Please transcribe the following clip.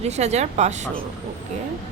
30,500। ওকে।